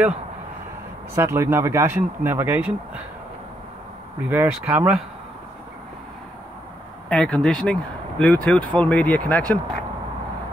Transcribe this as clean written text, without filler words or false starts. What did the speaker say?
Satellite navigation, reverse camera, air conditioning, Bluetooth, full media connection.